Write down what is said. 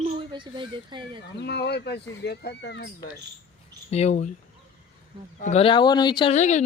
હોય પછી ભાઈ દેખાય જ. આમાં હોય પછી દેખાતા નથી ભાઈ. એવું છે. ઘરે આવવાનો વિચાર છે કે?